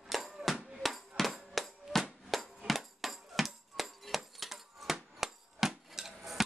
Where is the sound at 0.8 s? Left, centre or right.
Centre.